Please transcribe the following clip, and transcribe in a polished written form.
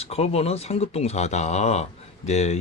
discover는 상급 동사다. 네.